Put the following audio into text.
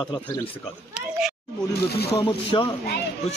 تعالیٰ تھٲیِن أمِس تہِ قدر۔ مولوی لطیف احمد شاہ۔